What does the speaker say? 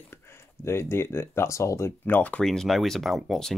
That's all the North Koreans know is about what's in.